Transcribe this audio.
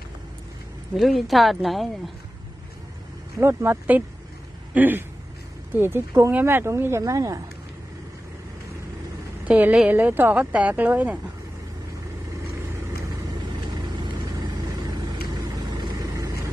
ไม่รู้อีชาติไหนเนี่ย รถมาติด ที่กรุงใช่ไหมตรงนี้ใช่ไหมเนี่ย เทเละเลยท่อเขาแตกเลยเนี่ย